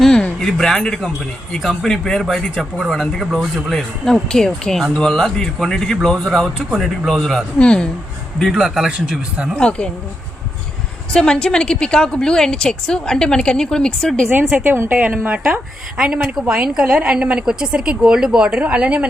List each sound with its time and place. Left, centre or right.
0.0 s a sound: centre
1.5 s a man's voice: centre
8.5 s a woman's voice: centre
9.6 s speech: centre
11.1 s speech: centre
14.3 s a woman's voice: right
16.0 s a woman's voice: centre